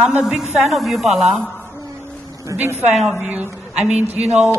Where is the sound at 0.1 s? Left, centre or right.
Centre.